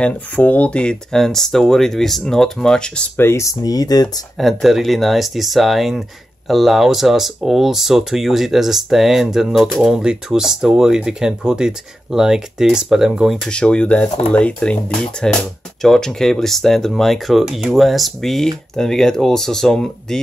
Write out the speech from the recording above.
Can fold it and store it with not much space needed, and the really nice design allows us also to use it as a stand and not only to store it. We can put it like this, but I'm going to show you that later in detail. Charging cable is standard micro USB. Then we get also some